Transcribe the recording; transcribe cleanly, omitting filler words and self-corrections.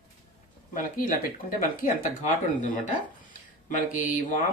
మనకి ఇలా పెట్టుకుంటే మనకి అంత ఘాటు ఉండదు అనమాట. మనకి.